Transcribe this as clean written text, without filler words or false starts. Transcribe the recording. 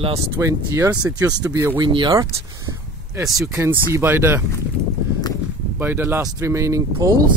Last 20 years it used to be a vineyard, as you can see by the last remaining poles.